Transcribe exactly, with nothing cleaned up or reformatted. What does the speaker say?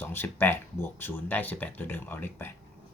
สอง สิบแปด บวก ศูนย์ ได้ สิบแปด ตัวเดิมเอาเลข แปด